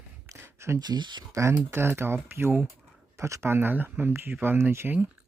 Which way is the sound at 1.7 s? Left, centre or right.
Right.